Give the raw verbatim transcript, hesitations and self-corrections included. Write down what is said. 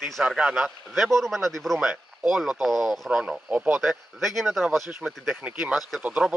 Τη ζαργάνα δεν μπορούμε να τη βρούμε όλο το χρόνο. Οπότε δεν γίνεται να βασίσουμε την τεχνική μας και τον τρόπο.